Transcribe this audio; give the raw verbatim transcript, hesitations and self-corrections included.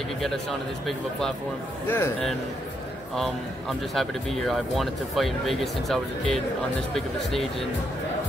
They could get us onto this big of a platform. Yeah. And um, I'm just happy to be here. I've wanted to fight in Vegas since I was a kid on this big of a stage, and.